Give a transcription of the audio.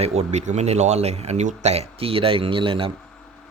ไดโอดบิดก็ไม่ได้ร้อนเลย อันนิ้วแตะจี้ได้อย่างนี้เลยนะครับ